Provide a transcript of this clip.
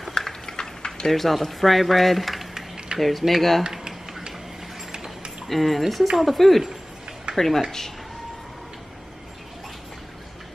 There's all the fry bread. There's Mega. And this is all the food, pretty much.